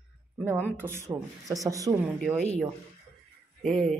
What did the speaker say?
Mume wa mtu sumu. Sasa sumu ndio hiyo.